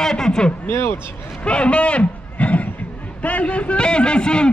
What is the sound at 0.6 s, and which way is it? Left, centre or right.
Speech, left.